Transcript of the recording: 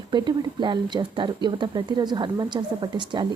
పెట్టుబడి ప్లాన్లు చేస్తారు. యువత ప్రతిరోజు హనుమాన్ చాలీసా పఠించాలి.